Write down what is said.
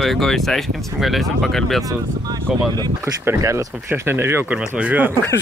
Jeigu išsiaiškinsim, galėsim pakalbėt su komanda. Kur per kelias, vapše aš nežinau, kur mes važiuojam.